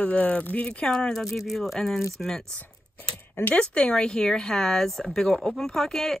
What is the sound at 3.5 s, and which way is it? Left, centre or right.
Speech, centre.